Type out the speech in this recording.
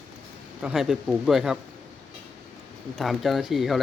ก็ให้ไปปลูกด้วยครับ ถามเจ้าหน้าที่เขา